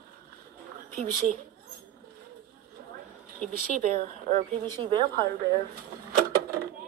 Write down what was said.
PBC. PBC bear, or PBC vampire bear.